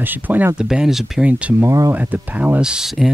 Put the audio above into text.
I should point out the band is appearing tomorrow at the Palace in